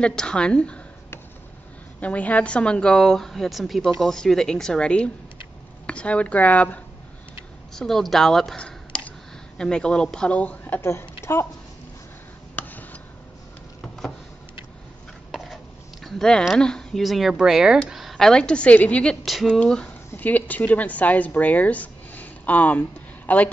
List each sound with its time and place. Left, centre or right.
0.0 s a woman's voice: centre
2.0 s a woman's voice: centre
7.7 s a woman's voice: centre
10.8 s speech: left
12.5 s a sound: left
13.7 s a sound: centre
15.3 s a sound: centre
16.5 s a woman's voice: centre
19.2 s speech: centre
19.6 s a woman's voice: centre